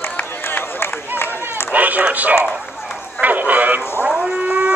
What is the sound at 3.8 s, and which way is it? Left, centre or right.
Dog, left.